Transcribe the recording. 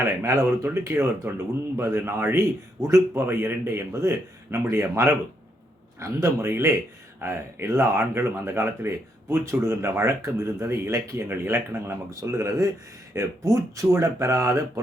மேலே ஒரு தொண்டு, கீழே ஒரு தொண்டு. உண்பது நாழி உடுப்பவை இரண்டே என்பது நம்முடைய மரபு. அந்த முறையிலே எல்லா ஆண்களும் அந்த காலத்திலே பூச்சூடுகின்ற வழக்கம் இருந்ததை இலக்கியங்கள், இலக்கணங்கள் நமக்கு சொல்லுகிறது. பூச்சூட பெறாத.